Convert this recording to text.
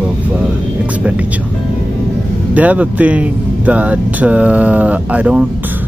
of expenditure. The other thing that I don't